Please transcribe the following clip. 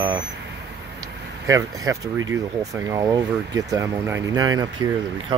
Have to redo the whole thing all over, get the MO99 up here, the recovery.